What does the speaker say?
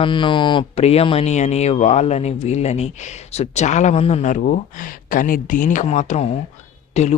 ప్రియమణి అని వాళ్ళని వీళ్ళని, సో చాలామంది ఉన్నారు. కానీ దీనికి మాత్రం తెలుగు.